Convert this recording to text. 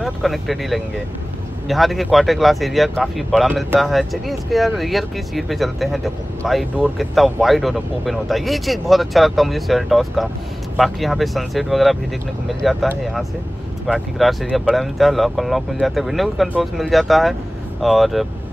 तो कनेक्टेड ही लगेंगे। यहाँ देखिए quarter glass area काफ़ी बड़ा मिलता है। चलिए इसके यार रियर की सीट पे चलते हैं। देखो भाई डोर कितना वाइड और ओपन होता है, ये चीज़ बहुत अच्छा लगता है मुझे सेल्टॉस का। बाकी यहाँ पे सनसेट वगैरह भी देखने को मिल जाता है यहाँ से। बाकी ग्रास एरिया बड़ा मिलता है, लॉक अनलॉक मिल जाता है, विंडो के कंट्रोल्स मिल जाता है और।